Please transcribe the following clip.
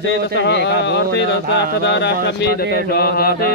राष्ट्रमिदत स्वाहा।